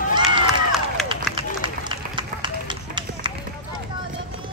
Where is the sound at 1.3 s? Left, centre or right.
Centre.